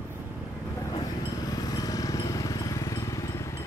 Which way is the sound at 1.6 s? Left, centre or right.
Left.